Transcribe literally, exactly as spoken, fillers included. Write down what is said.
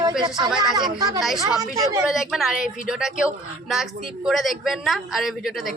এসে সবাই নাচে, তাই সব ভিডিওগুলো দেখবেন আর এই ভিডিওটা কেউ না স্কিপ করে দেখবেন না, আর এই ভিডিওটা দেখবেন।